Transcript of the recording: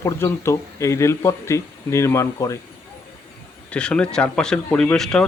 পর্যন্ত এই রেলপথটি নির্মাণ করে। স্টেশনের চারপাশের পরিবেশটাও।